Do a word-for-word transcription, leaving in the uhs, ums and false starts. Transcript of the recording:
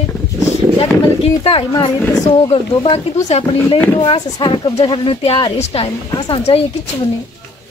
या मलकीत आई मारी ते सौ कर दो, बाकी तुस अपनी ले लो, अस सारा कब्जा छड्डने तैयार इस टाइम, असां चाहिए किश भी नहीं।